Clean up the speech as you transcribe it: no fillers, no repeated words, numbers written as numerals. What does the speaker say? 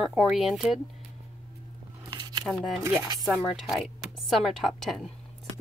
Oriented. And then, yeah, summer top 10. So